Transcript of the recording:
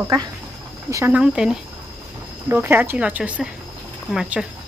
Cá đi sang nắng tên này. Đồ khác chỉ là chơi xí mà chơi.